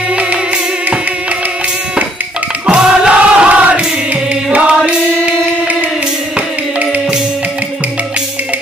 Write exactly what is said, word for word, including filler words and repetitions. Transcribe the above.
ବୋଲ ହରି ହରି।